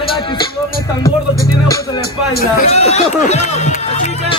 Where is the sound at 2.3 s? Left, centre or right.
Left.